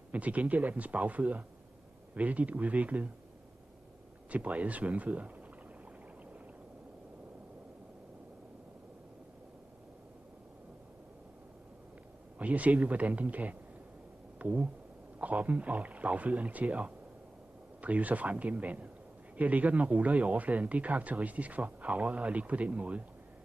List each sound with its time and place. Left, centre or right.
0.1 s speech: right
4.3 s speech: right
12.4 s speech: right